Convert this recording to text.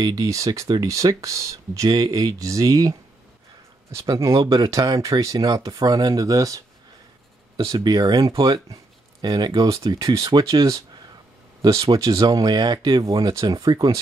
AD636 JHZ. I spent a little bit of time tracing out the front end of this. This would be our input, and it goes through two switches. This switch is only active when it's in frequency